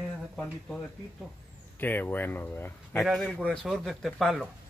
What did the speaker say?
Ese palito de pito. Qué bueno, ¿verdad? Era del gruesor de este palo.